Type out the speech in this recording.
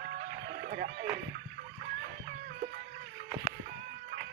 Ada air.